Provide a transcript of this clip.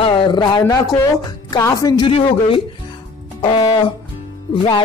रायना को काफ इंजरी हो गई।